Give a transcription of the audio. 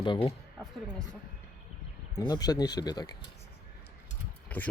BMW? A w którym miejscu? No na przedniej szybie tak.